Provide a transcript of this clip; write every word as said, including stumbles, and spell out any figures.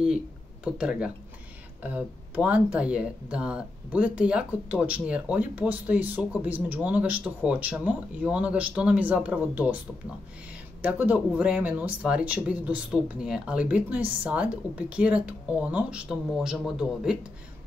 Potrga. E, poanta je da budete jako točni, jer ovdje postoji sukob između onoga što hoćemo i onoga što nam je zapravo dostupno. Tako da u vremenu stvari će biti dostupnije, ali bitno je sad upikirat ono što možemo dobiti.